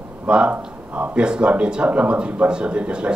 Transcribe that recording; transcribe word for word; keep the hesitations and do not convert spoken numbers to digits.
मा पेश गर्नेछ र मन्त्री परिषदले त्यसलाई।